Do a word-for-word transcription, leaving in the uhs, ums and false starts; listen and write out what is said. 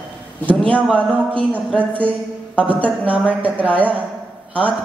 दुनिया वालों की नफरत से अब तक ना मैं टकराया, हाथ।